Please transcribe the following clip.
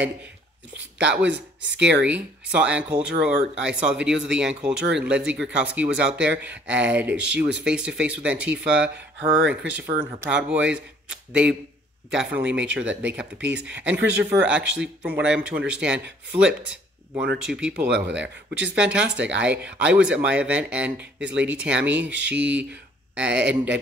And that was scary. I saw Ann Coulter, or I saw videos of the Ann Coulter, and Leslie Grakowski was out there, and she was face-to-face with Antifa, her and Christopher and her Proud Boys. They definitely made sure that they kept the peace. And Christopher actually, from what I am to understand, flipped one or two people over there, which is fantastic. I was at my event, and this lady Tammy, she, and